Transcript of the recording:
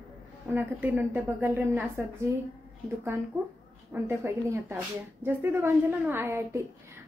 ᱚᱱᱟ ᱠᱷᱟᱹᱛᱤᱨ ᱱᱚᱱᱛᱮ ᱵᱟᱜᱟᱞ ᱨᱮ ᱢᱮᱱᱟᱜᱼᱟ ᱥᱚᱵᱽᱡᱤ ᱫᱚᱠᱟᱱ ᱠᱚ, ᱚᱱᱛᱮ ᱠᱷᱚᱡ ᱜᱮᱞᱤᱧ ᱦᱟᱛᱟᱣ ᱟᱹᱜᱩᱭᱟ᱾ ᱡᱟᱹᱥᱛᱤ ᱫᱚ ᱵᱟᱝ ᱡᱷᱟᱹᱞᱟ, ᱱᱚᱣᱟ IIT।